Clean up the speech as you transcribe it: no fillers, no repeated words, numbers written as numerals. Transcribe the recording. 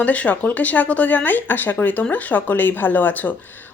তোমাদের সকলকে স্বাগত জানাই। আশা করি তোমরা সকলেই ভালো আছো।